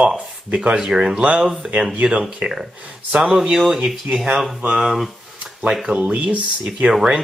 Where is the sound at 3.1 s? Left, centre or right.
Centre.